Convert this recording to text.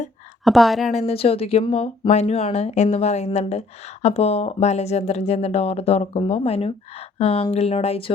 അപ്പോൾ ആരാണെന്ന് ചോദിക്കുമ്പോൾ മനു ആണ് എന്ന് പറയുന്നുണ്ട്. അപ്പോൾ ബാലചന്ദ്രൻ ചെന്ന് ഡോറ് തുറക്കുമ്പോൾ മനു അങ്കിളിനോടായി.